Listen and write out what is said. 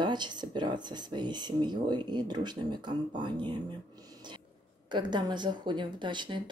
Даче собираться своей семьей и дружными компаниями. Когда мы заходим в дачный